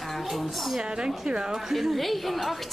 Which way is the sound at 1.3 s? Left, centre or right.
Right.